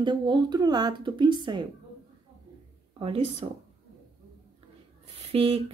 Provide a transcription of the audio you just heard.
O outro lado do pincel. Olha só. Fica.